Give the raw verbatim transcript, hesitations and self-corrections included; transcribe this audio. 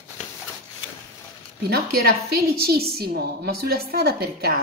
Pinocchio era felicissimo, ma sulla strada per casa